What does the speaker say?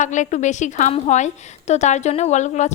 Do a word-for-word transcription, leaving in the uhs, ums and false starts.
থাকলে একটু বেশি ঘাম হয়, তো তার জন্য ওয়াল ক্লথ।